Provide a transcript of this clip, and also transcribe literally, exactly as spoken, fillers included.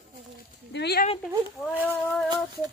दे भैया, दे भैया। ओए ओए ओए।